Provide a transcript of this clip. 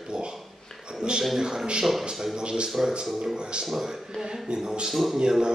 Плохо. Отношения хорошо, просто они должны строиться на другой основе. Да. Не на